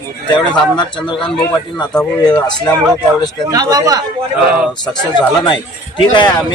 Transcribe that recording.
त्यावेळेस आमदार चंद्रकांत भाऊ पाटील नाथाभाऊ हे असल्यामुळे त्यावेळेस त्यांचं सक्सेस झालं नाही. ठीक आहे, आम्ही.